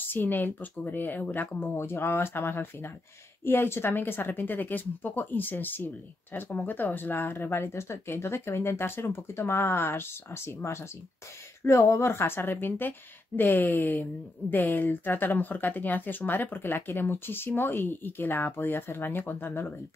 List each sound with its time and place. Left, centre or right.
0.1 s speech: left
1.7 s speech: left